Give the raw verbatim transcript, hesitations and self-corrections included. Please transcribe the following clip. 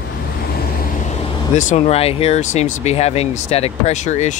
This one right here seems to be having static pressure issues.